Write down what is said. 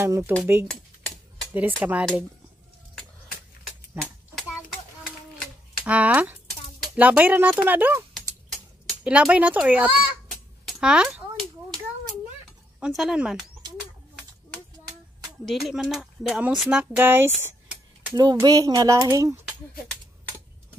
Ang tubig. Diris kamalig. Na. Tago naman ni. Ha? Labay ra nato na do. Ilabay nato or at. Ha? On hugaw man na. Unsalan man? Dili man na. Di among snack, guys. Lubi nga lahing.